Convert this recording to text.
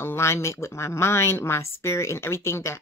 Alignment with my mind, my spirit, and everything that